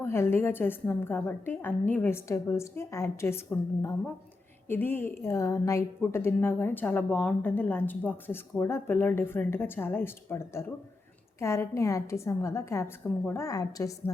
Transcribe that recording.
హెల్తీగా చేస్తున్నాం కాబట్టి అన్ని వెజిటేబుల్స్ని యాడ్ చేసుకుంటున్నాము. ఇది నైట్ పూట తిన్నా కానీ చాలా బాగుంటుంది. లంచ్ బాక్సెస్ కూడా పిల్లలు డిఫరెంట్గా చాలా ఇష్టపడతారు. క్యారెట్ని యాడ్ చేసాం కదా, క్యాప్సికమ్ కూడా యాడ్ చేస్తున్నాను.